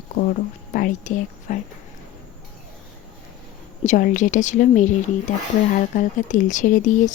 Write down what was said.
করো বাড়িতে একবার। জল যেটা ছিল মেরে নিই, তারপরে হালকা হালকা তেল ছেড়ে দিয়েছি।